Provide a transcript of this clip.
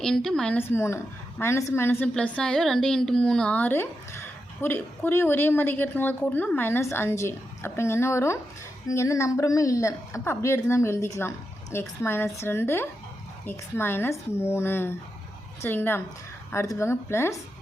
Into minus 3. Minus மைனஸும் plus ஆயிரும். ரெண்டு இன்ட்டு மூணு ஆறு. குறி குறி ஒரே மாதிரி இருக்கிறதுனால கூட்டணும், மைனஸ் அஞ்சு. அப்போ இங்கே என்ன வரும்? இங்கே எந்த நம்பருமே இல்லை. அப்போ அப்படியே எடுத்து நம்ம எழுதிக்கலாம். X minus ரெண்டு, எக்ஸ் மைனஸ் மூணு. சரிங்களா? அடுத்து பாருங்க, ப்ளஸ்.